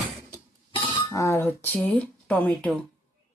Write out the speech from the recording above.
আর হচ্ছে টমেটো।